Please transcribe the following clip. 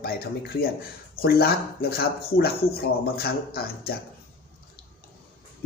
ไปทำให้เครียด คนรักนะครับ คู่รักคู่ครองบางครั้งอาจจะ